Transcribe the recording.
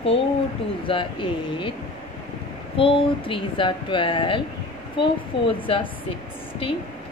4 2s are 8, 4 3s are 12, 4 4s are 16.